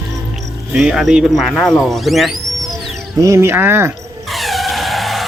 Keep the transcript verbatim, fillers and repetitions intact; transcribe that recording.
นี่อาดีเป็นหมาหน้าหล่อเป็นไง นี่มีอา